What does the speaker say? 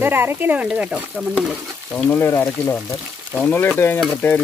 ഒരു 1/2 കിലോ ഉണ്ട് കേട്ടോ ചുമന്നുള്ളി. ചുവന്നുള്ളി ഒരു 1/2 കിലോ ഉണ്ട്. ചുവന്നുള്ളി ഇട്ട് കഴിഞ്ഞാൽ പ്രത്യേക.